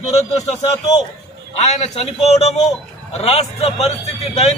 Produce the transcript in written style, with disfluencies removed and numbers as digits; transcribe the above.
దురదృష్టవశాత్తు ఆయన చనిపోవడము రాష్ట్ర పరిస్థితి.